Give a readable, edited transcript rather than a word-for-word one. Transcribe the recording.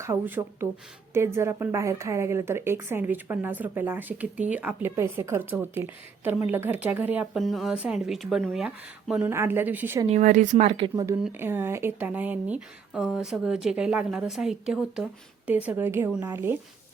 खाऊ शकतो. तेच जर आपण बाहेर खायला गेलं तर एक सँडविच 50 रुपयाला, असे किती आपले पैसे खर्च होतील. तर म्हटलं घरच्या घरी आपण सँडविच बनवूया. म्हणून आदल्या दिवशी शनिवारीच मार्केटमधून येताना यांनी सगळं जे काही लागणारं साहित्य होतं ते सगळं घेऊन आले.